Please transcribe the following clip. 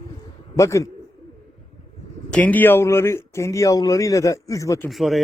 Bakın kendi yavrularıyla da 3 batım sonra.